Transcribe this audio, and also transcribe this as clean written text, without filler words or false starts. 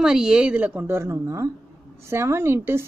மாதிரி ஏ இதில் கொண்டு வரணும்னா 7 இன்ட்டு.